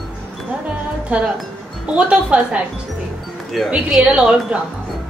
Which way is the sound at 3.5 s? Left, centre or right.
Centre.